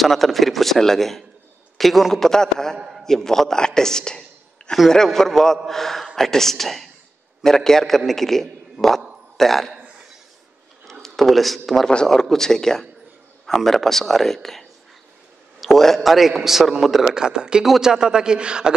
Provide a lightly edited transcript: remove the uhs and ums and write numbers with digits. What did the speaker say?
सनातन फिर पूछने लगे, क्योंकि उनको पता था ये बहुत आर्टिस्ट है, मेरे ऊपर बहुत आर्टिस्ट है, मेरा केयर करने के लिए बहुत तैयार। तो बोले तुम्हारे पास और कुछ है क्या? हाँ मेरे पास और एक है। वो और एक स्वर्ण मुद्रा रखा था, क्योंकि वो चाहता था कि अगर।